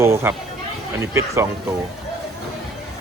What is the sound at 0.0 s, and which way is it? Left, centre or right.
Speech, centre.